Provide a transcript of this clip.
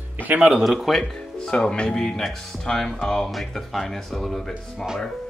It came out a little quick, so maybe next time I'll make the fineness a little bit smaller.